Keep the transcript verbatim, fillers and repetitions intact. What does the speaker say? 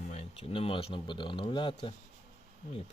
Моментів. Не можна буде оновляти. Ну і